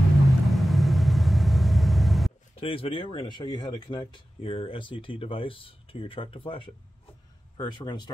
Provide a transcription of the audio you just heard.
Today's video, we're going to show you how to connect your SCT device to your truck to flash it. First, we're going to start